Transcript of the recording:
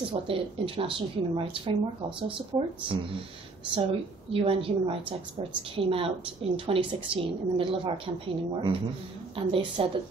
Is what the International Human Rights Framework also supports. So UN human rights experts came out in 2016 in the middle of our campaigning work, and they said that